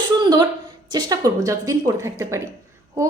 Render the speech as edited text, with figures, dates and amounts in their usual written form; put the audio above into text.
সুন্দর, চেষ্টা করবো যতদিন পরে থাকতে পারি। ও।